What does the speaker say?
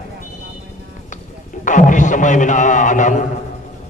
काफी समय में आनंद।